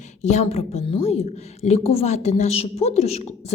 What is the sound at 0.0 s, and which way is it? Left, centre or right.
A woman's voice, left.